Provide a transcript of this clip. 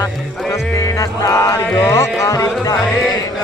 स्वस्ति नस्तार्क्ष्यो अरिष्टनेमिः।